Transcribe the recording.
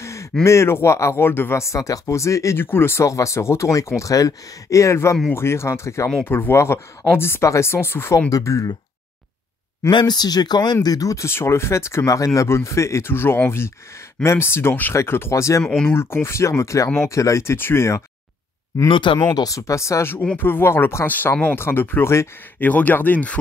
Mais le roi Harold va s'interposer et du coup le sort va se retourner contre elle et elle va mourir, hein, très clairement on peut le voir, en disparaissant sous forme de bulle. Même si j'ai quand même des doutes sur le fait que Marraine la Bonne Fée est toujours en vie, même si dans Shrek le troisième on nous le confirme clairement qu'elle a été tuée, hein. Notamment dans ce passage où on peut voir le prince charmant en train de pleurer et regarder une photo.